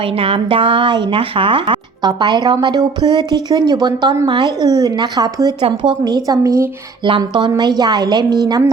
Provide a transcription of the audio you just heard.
อยน้ำได้นะคะ ต่อไปเรามาดูพืชที่ขึ้นอยู่บนต้นไม้อื่นนะคะ พืชจำพวกนี้จะมีลำต้นไม่ใหญ่และมีน้ำ